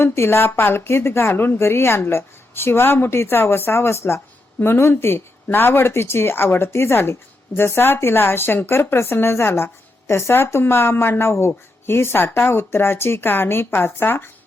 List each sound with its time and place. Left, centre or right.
0.0 s a woman's voice: left